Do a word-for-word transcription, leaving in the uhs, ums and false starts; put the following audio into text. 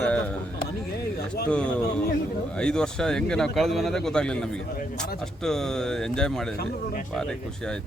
ಎಷ್ಟು ಐದು ವರ್ಷ ಹೆಂಗೆ ನಾವು ಕಳೆದ್ವಿ ಅನ್ನೋದೇ ಗೊತ್ತಾಗ್ಲಿಲ್ಲ ನಮಗೆ. ಅಷ್ಟು ಎಂಜಾಯ್ ಮಾಡಿದ್ವಿ, ಭಾರಿ ಖುಷಿ ಆಯಿತು.